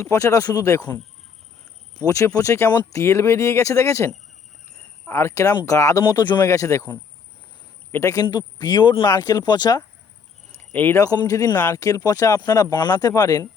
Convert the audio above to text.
পচাটা শুধু দেখুন, পচে পচে কেমন তেল বেরিয়ে গেছে দেখেছেন, আর কেরম গাদ মতো জমে গেছে দেখুন। এটা কিন্তু পিওর নারকেল পচা। এই রকম যদি নারকেল পচা আপনারা বানাতে পারেন।